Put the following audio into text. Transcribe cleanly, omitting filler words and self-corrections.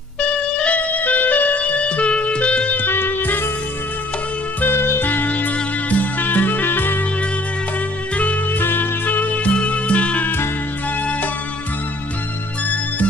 (no speech)